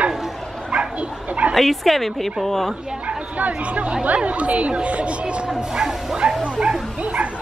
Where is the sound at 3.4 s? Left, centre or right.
Right.